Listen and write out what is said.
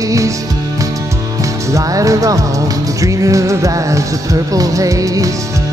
Right or wrong, the dreamer rides a purple haze.